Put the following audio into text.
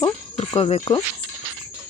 ಹುರ್ಕೋಬೇಕು.